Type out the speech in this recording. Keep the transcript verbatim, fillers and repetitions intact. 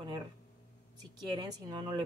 Poner si quieren, si no, no le